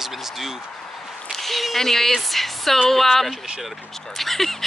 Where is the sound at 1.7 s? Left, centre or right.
Centre.